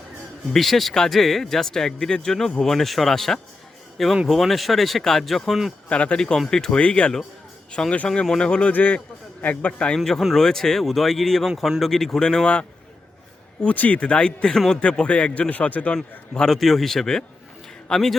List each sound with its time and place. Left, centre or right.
0.5 s speech: centre
5.9 s speech: left
6.8 s speech: left
8.7 s speech: left
10.0 s speech: centre
13.7 s speech: left
16.5 s speech: centre